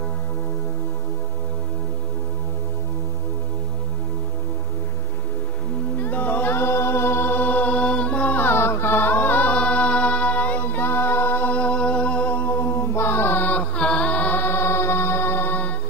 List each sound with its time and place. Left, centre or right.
5.9 s music: left
12.4 s mantra: left
13.7 s chant: centre
14.4 s music: left